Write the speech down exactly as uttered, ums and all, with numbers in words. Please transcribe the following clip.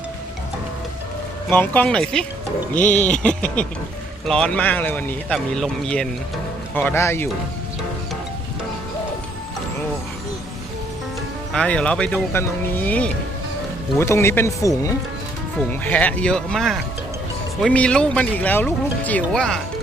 มองกล้องหน่อยสิ นี่ ร้อนมากเลยวันนี้ แต่มีลมเย็นพอได้อยู่ โอ้ ไปเดี๋ยวเราไปดูกันตรงนี้ โอ้ยตรงนี้เป็นฝูง ฝูงแพะเยอะมาก โอ้ยมีลูกมันอีกแล้ว ลูกลูกจิ๋วอ่ะ